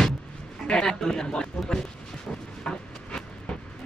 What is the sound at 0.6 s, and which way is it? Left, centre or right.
Speech, centre.